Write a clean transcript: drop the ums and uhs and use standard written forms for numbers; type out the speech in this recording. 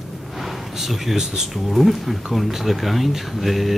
So here's the storeroom, and according to the guide, there